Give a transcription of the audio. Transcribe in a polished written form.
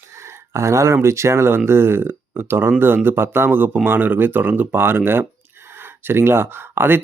அதனால் நம்முடைய சேனலை வந்து தொடர்ந்து வந்து 10ஆம் வகுப்பு மாணவர்களை தொடர்ந்து பாருங்கள். சரிங்களா? அதை.